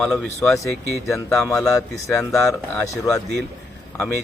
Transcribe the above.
मला विश्वास आहे की जनता आम्हाला तिसऱ्यांदा आशीर्वाद देईल. आम्ही.